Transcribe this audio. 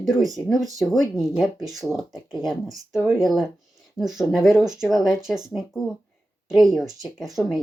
Друзі, ну сьогодні я пішла таке, я настояла. Ну що, навирощувала чеснику три ящика. Що ми